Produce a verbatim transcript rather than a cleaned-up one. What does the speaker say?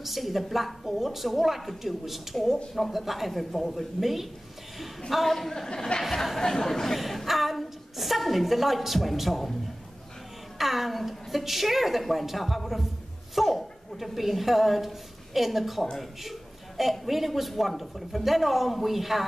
See the blackboard, so all I could do was talk, not that that ever bothered me. Um, and suddenly the lights went on. And the cheer that went up, I would have thought would have been heard in the college. It really was wonderful. And from then on we had